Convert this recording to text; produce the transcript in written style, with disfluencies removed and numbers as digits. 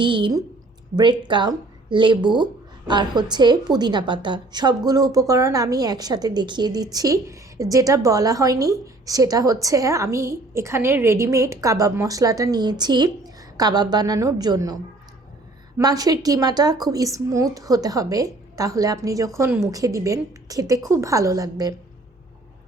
ডিম, bread crumb, লেবু আর হচ্ছে পুদিনা পাতা। সবগুলো উপকরণ আমি একসাথে দেখিয়ে দিচ্ছি। যেটা বলা হয়নি সেটা হচ্ছে আমি এখানে রেডিমেড কাবাব মশলাটা নিয়েছি কাবাব বানানোর জন্য। মাংসের কিমাটা খুব স্মুথ হতে হবে, তাহলে আপনি যখন মুখে দিবেন খেতে খুব ভালো লাগবে।